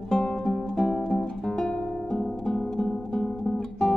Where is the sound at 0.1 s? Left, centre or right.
Centre.